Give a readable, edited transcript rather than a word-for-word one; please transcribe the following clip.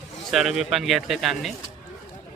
सर्वे पण घेतले त्यांनी.